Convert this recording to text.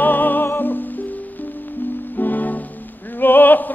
Lo